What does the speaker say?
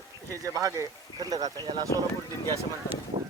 हे जे भाग आहे खंदकाचा, याला सोलापूर दिंडी असं म्हणतात.